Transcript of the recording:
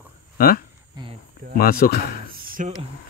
Hah? Masuk. Masuk.